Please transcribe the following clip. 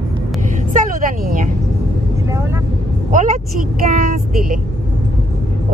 Saluda, niña. Dile hola. Hola, chicas, dile.